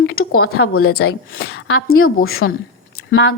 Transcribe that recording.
একটু কথা বলে যাই, আপনিও বসুন। মা।